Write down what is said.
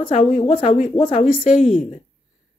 What are we saying?